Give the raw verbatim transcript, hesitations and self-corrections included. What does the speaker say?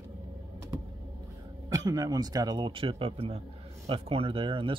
That one's got a little chip up in the left corner there, and this